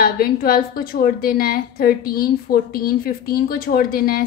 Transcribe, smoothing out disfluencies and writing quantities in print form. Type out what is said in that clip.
11, 12 को छोड़ देना है, 13, 14, 15 को छोड़ देना है।